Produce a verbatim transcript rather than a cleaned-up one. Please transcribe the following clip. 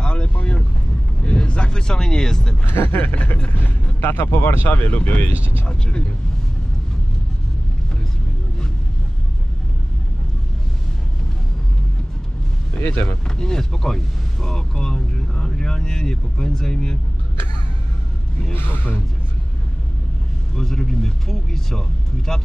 Ale powiem, zachwycony nie jestem. Tata po Warszawie lubił jeździć. A czy nie? To jest sobie Jedziemy. Nie, nie, spokojnie. Spokojnie, Adrianie, nie popędzaj mnie. Nie popędzaj. Bo zrobimy pół i co? Twój tato